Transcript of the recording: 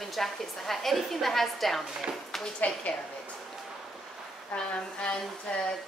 Jackets that have anything that has down in it, we take care of it. And